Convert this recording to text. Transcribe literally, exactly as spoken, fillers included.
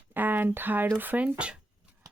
And Hierophant.